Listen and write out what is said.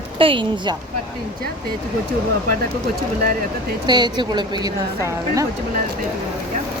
ഇഞ്ച. പട്ടിഞ്ച തേച്ച് കൊച്ചു, പണ്ടൊക്കെ കൊച്ചു പിള്ളേരെയൊക്കെ തേച്ച് തേച്ച് കുളിപ്പിക്കുന്ന സാധനം. കൊച്ചു പിള്ളേരെ തേച്ച് കുളിപ്പിക്കാം.